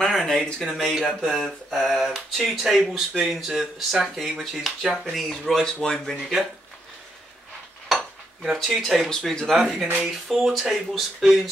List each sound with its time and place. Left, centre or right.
0.0 s a sound: centre
0.6 s speech: centre
7.9 s cutlery: centre
8.5 s speech: centre
8.8 s speech: centre
9.1 s speech: centre